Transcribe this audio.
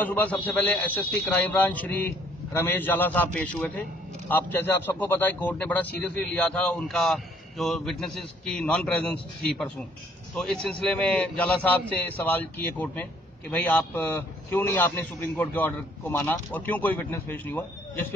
सुबह सबसे पहले SSP crime branch Shri Ramesh Jala साहब पेश हुए थे। आप जैसे आप सबको पता है, कोर्ट ने बड़ा सीरियसली लिया था उनका जो विटनेसेस की नॉन प्रेजेंस थी परसों। तो इस सिलसिले में जाला साहब से सवाल किए कोर्ट ने कि भाई आप क्यों नहीं आपने सुप्रीम कोर्ट के ऑर्डर को माना और क्यों कोई विटनेस पेश नहीं हुआ, जिस।